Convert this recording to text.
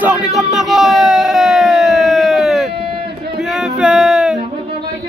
Sorti kam na ko. Bien fait.